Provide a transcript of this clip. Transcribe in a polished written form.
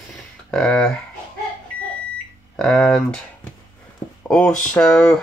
And also,